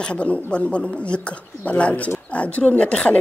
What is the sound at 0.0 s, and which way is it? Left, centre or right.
Speech, left.